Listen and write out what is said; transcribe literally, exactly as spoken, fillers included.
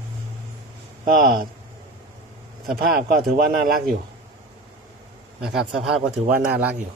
ก็ สภาพก็ถือว่าน่ารักอยู่ นะครับ สภาพก็ถือว่าน่ารักอยู่